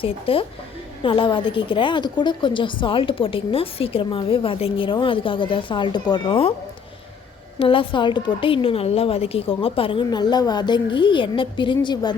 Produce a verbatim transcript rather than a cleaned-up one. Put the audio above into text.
சேர்த்து நல்லா வதக்கிக்கிறேன். அது கூட கொஞ்சம் சால்ட்டு போட்டிங்கன்னா சீக்கிரமாகவே வதங்கிரும். அதுக்காக தான் சால்ட்டு போடுறோம். நல்லா சால்ட்டு போட்டு இன்னும் நல்லா வதக்கிக்கோங்க. பாருங்கள், நல்லா வதங்கி எண்ணெய் பிரிஞ்சு வந்து.